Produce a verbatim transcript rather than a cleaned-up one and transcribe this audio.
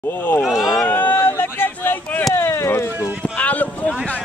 Oh. Lekker Dreetje. Ja, dat is goed. Ah, loop op.